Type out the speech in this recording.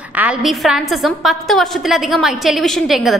ആൽബി ഫ്രാൻസിസും 10 വർഷത്തിലധികമായി ടെലിവിഷൻ രംഗത്ത്.